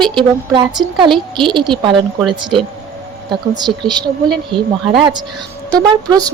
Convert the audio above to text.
এবং প্রাচীনকালে কে এটি পালন করেছিলেন? তখন শ্রীকৃষ্ণ বললেন, হে মহারাজ, তোমার প্রশ্ন